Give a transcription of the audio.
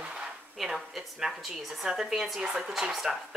You know, it's mac and cheese. It's nothing fancy. It's like the cheap stuff.